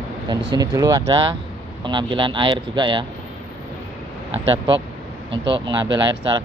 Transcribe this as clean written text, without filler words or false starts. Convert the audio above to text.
Dan di sini dulu ada pengambilan air juga ya. Ada box untuk mengambil air secara